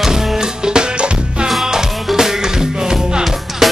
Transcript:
Pig in the bone.